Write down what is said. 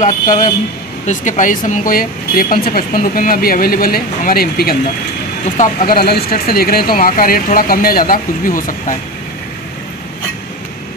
बात कर रहे हैं तो इसके प्राइस हमको ये 53 से 55 रुपये में अभी अवेलेबल है हमारे MP के अंदर। दोस्तों आप अगर अलग स्टेट से देख रहे हैं तो वहाँ का रेट थोड़ा कम या ज़्यादा कुछ भी हो सकता है।